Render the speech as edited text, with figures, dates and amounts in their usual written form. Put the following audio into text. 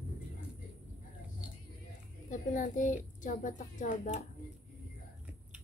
Tapi nanti coba tak coba.